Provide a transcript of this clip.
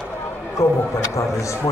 Cómo cantar es muy